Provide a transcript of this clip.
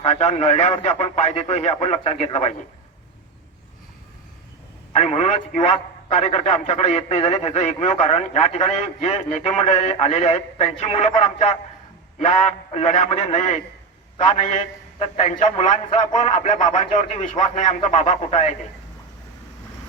नरड्यावरती आपण पाय देतोय हे आपण लक्षात घेतलं पाहिजे. आणि म्हणूनच युवा कार्यकर्ते आमच्याकडे येत नाही झाले, त्याचं एकमेव कारण या ठिकाणी जे नेते मंडळी आलेले आहेत त्यांची मुलं पण आमच्या या लढ्यामध्ये नाही आहेत. का नाही आहेत? तर त्यांच्या मुलांचा पण आपल्या बाबांच्यावरती विश्वास नाही, आमचा बाबा कुठं आहे ते.